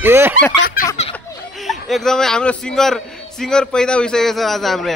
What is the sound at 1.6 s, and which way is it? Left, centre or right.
A man's voice, centre.